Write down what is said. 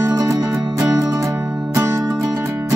(no speech)